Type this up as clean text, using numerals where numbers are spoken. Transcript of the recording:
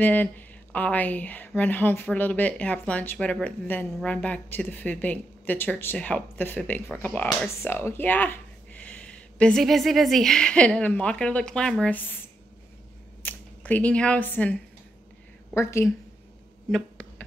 Then I run home for a little bit, have lunch, whatever, then run back to the food bank, the church, to help the food bank for a couple hours. So yeah, busy, busy, busy. And I'm not going to look glamorous. Cleaning house and working. Nope.